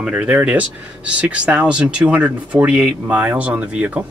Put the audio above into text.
There it is, 6,248 miles on the vehicle.